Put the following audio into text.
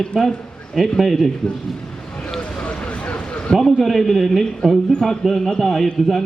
Etmez, etmeyecektir. Kamu görevlilerinin özlük haklarına dair düzenlemeler.